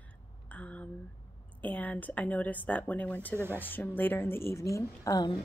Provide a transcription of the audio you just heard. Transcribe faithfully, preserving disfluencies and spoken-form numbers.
Um, and I noticed that when I went to the restroom later in the evening, um,